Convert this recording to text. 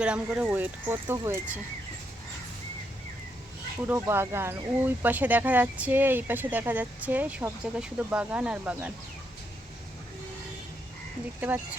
গ্রাম করে ওয়েট কত হয়েছে। পুরো বাগান, ওই পাশে দেখা যাচ্ছে, এই পাশে দেখা যাচ্ছে, সব জায়গায় শুধু বাগান আর বাগান দেখতে পাচ্ছ।